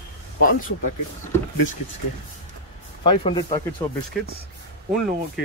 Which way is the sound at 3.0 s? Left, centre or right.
Centre.